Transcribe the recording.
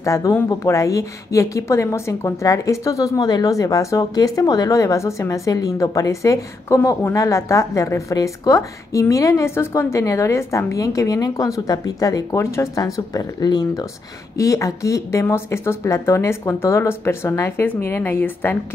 Está Dumbo por ahí. Y aquí podemos encontrar estos dos modelos de vaso, que este modelo de vaso se me hace lindo, parece como una lata de refresco. Y miren estos contenedores también que vienen con su tapita de corcho, están súper lindos. Y aquí vemos estos platones con todos los personajes, miren, ahí están.